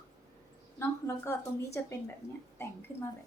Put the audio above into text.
เนาะแล้วก็ตรงนี้จะเป็นแบบเนี้ยแต่งขึ้นมาแบบ